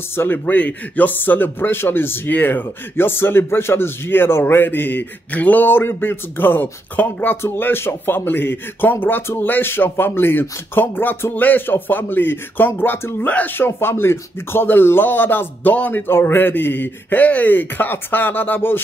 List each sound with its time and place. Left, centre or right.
0.1 s speech: left